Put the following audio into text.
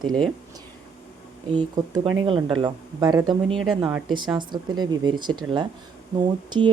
ഈ കൊത്തുപണികളുണ്ടല്ലോ, ഭരതമുനിയുടെ നാട്യശാസ്ത്രത്തിൽ വിവരിച്ചിട്ടുള്ള 108.